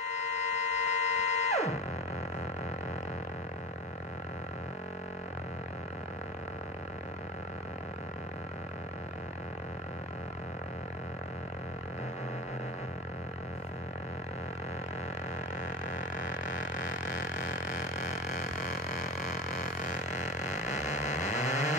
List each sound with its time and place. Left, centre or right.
0.0 s music: left
15.6 s vehicle: left
18.9 s vehicle: left